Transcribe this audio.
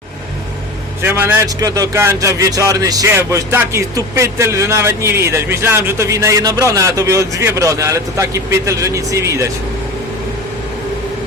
Siemaneczko, dokończam wieczorny siew, bo już taki tu pytel, że nawet nie widać. Myślałem, że to wina jedna brona, a to było dwie brony, ale to taki pytel, że nic nie widać.